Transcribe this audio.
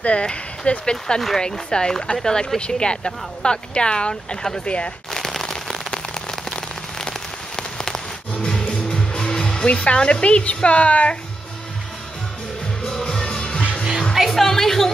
There's been thundering, so I feel like we should get the fuck down and have a beer. We found a beach bar. I found my home.